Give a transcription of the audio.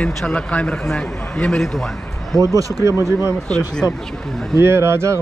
इंशाअल्लाह कायम रखना है, ये मेरी दुआ है। बहुत बहुत शुक्रिया मुजीब अहमद कुरैशी साहब। ये राजा।